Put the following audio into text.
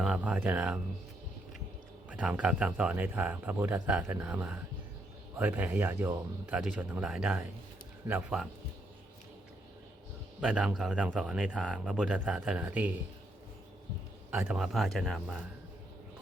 มาภาจะนำ พระธรรมคำสั่งสอนในทางพระพุทธศาสนามา เผยแผ่ให้ญาติโยมสาธุชนทั้งหลายได้ รับฟัง พระธรรมคำสั่งสอนในทางพระพุทธศาสนาที่ อาตมาภาพจะนำมา